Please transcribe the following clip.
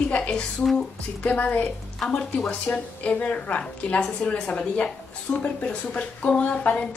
Es su sistema de amortiguación Everrun, que la hace ser una zapatilla súper pero súper cómoda para